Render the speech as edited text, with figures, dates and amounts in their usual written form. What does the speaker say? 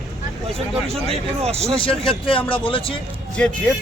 নির্বাচন কমিশন থেকে কোনো পুলিশের ক্ষেত্রে আমরা বলেছি যে যে।